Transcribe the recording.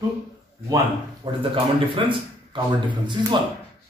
To 1. What is the common difference? Common difference is 1.